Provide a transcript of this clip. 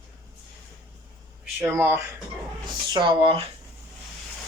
Siema, strzała.